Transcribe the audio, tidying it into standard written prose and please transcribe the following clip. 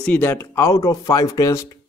See that out of 5 tests,